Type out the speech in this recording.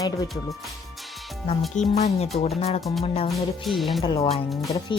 പറ്റുള്ളൂ. നമുക്ക് ഈ മഞ്ഞത്തൂടെ നടക്കുമ്പോൾ ഉണ്ടാകുന്നൊരു ഫീൽ ഉണ്ടല്ലോ, ഭയങ്കര.